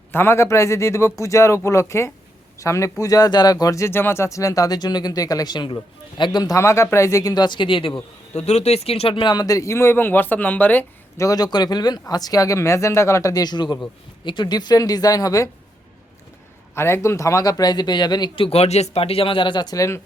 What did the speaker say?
ধামাকা প্রাইজে দিয়ে দেবো পূজার উপলক্ষে। সামনে পূজা, যারা গর্জের জামা চাচ্ছিলেন তাদের জন্য কিন্তু এই কালেকশনগুলো একদম ধামাকা প্রাইজে কিন্তু আজকে দিয়ে দেবো। তো দ্রুত স্ক্রিনশট মেরে আমাদের ইমো এবং হোয়াটসঅ্যাপ নাম্বারে যোগাযোগ করে ফেলবেন। আজকে আগে ম্যাজেন্ডা কালারটা দিয়ে শুরু করবো, একটু ডিফারেন্ট ডিজাইন হবে আর একদম ধামাকা প্রাইজে পেয়ে যাবেন। একটু গর্জিয়াস পার্টি জামা যারা চাচ্ছিলেন।